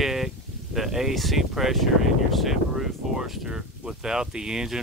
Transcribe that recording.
Check the AC pressure in your Subaru Forester without the engine.